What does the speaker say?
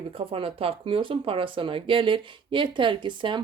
Kafana takmıyorsun, para sana gelir. Yeter ki sen